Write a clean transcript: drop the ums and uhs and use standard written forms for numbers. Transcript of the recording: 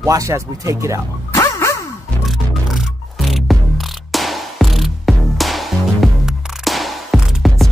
Watch as we take it out.